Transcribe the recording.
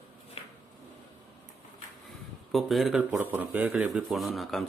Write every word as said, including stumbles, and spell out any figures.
இப்போ பெயர்கள் போட போகிறோம். பெயர்கள் எப்படி போடணும்னு நான் காமிச்சு.